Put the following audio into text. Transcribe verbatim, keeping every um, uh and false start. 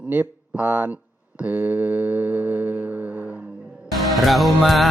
นิพพานเถิด เรามา